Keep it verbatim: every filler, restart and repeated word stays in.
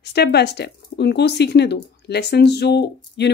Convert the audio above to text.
Step by step उनको सीखने दो। लेसन्स जो।